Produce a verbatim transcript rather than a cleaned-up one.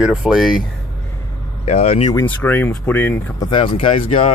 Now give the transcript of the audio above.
Beautifully. Uh, new windscreen was put in a couple of thousand Ks ago.